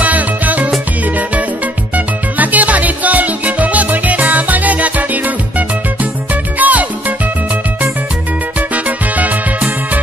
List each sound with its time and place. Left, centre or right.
0.0 s music: right
2.0 s music: right
6.6 s music: right
8.5 s music: right